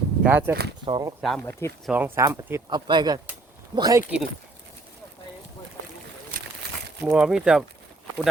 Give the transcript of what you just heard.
กาจะ2-3 อาทิตย์2-3 อาทิตย์เอาไปก็ บ่ใครกิน บัวมีแต่